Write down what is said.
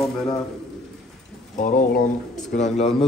Belə qara oğlan püskürənglərimiz.